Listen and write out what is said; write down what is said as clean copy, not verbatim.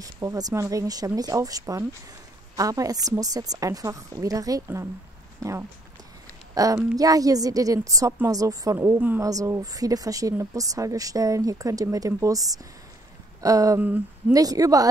Ich brauche jetzt meinen Regenschirm nicht aufspannen. Aber es muss jetzt einfach wieder regnen. Ja. Ja, hier seht ihr den ZOB mal so von oben. Also viele verschiedene Bushaltestellen. Hier könnt ihr mit dem Bus nicht überall.